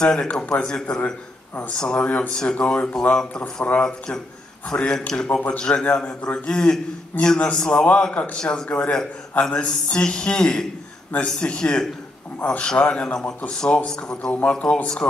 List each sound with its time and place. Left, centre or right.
0.0 s a man's voice: centre
3.2 s a man's voice: centre
4.6 s a man's voice: left